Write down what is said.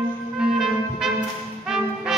(no speech)